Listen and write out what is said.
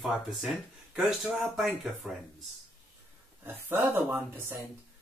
5% goes to our banker friends. A further 1%